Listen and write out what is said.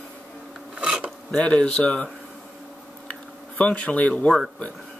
That is, functionally it'll work, but